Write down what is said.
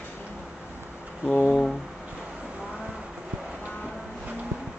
Oh.